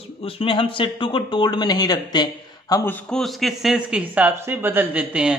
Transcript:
उसमें हम said to को टोल्ड में नहीं रखते, हम उसको उसके सेंस के हिसाब से बदल देते हैं।